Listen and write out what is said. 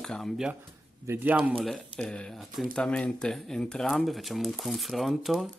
Cambia. Vediamole attentamente entrambe, facciamo un confronto.